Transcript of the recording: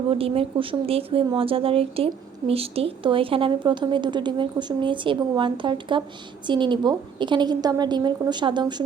ডিমের কুসুম দিয়ে খুবই মজাদার একটি মিষ্টি। তো এখানে আমি প্রথমে দুটো ডিমের কুসুম নিয়েছি এবং 1/3 কাপ চিনি নিব। এখানে কিন্তু আমরা ডিমের কোনো স্বাদ অংশ